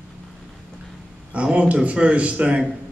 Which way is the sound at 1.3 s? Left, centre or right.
Centre.